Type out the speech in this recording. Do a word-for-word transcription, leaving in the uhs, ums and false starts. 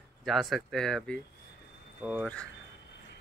जा सकते हैं अभी। और।